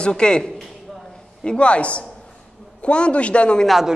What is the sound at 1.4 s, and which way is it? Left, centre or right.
Speech, left.